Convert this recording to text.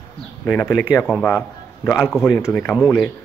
Ndio inapelekea kwamba ndo alcohol inatumika mule.